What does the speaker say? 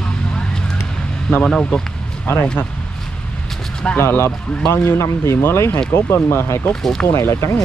Nằm ở đâu cô? Ở đây ha. Là bao nhiêu năm thì mới lấy hài cốt lên, mà hài cốt của cô này là trắng hay